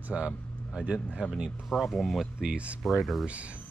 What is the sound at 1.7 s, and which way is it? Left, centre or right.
Speech, centre.